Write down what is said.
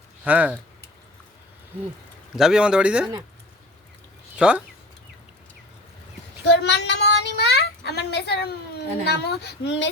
হ্যাঁ, যাবি আমাদের বাড়িতে? না। চ। তোর মার নামও অনিমা, আমার মেসোর নামও।